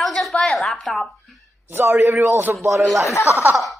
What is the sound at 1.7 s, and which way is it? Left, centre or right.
Speech, right.